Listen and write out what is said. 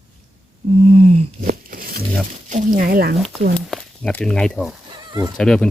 นี่ครับ โอ้ย หงายหลังส่วน งัดจนหงายท้อง โอ้ สาวเดือนเพิ่น